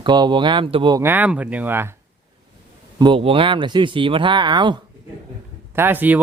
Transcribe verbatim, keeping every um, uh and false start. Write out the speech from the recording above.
ก็บ่งามตัวโบกงามเพิ่นยังว่า โบกบ่งามน่ะซื้อสีมาทาเอา ทาสี